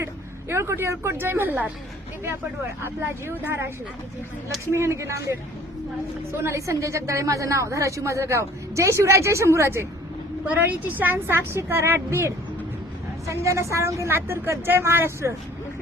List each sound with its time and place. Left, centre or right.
0.0 s a woman's voice: right
2.8 s a woman's voice: right
4.7 s a woman's voice: right
10.6 s a woman's voice: right
14.1 s a woman's voice: right